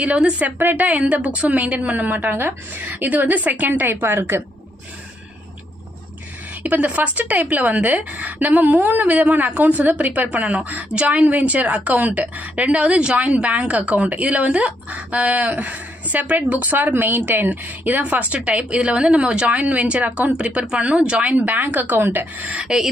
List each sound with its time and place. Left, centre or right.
0.0 s a woman's voice: right
6.6 s a woman's voice: right
22.6 s speech: centre